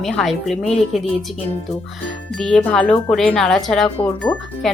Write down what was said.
আমি হাই ফ্লেমেই রেখে দিয়েছি কিন্তু। দিয়ে ভালো করে নাড়াচাড়া করব। কেন?